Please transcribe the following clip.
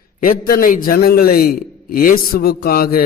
எத்தனை ஜனங்களை இயேசுவுக்காக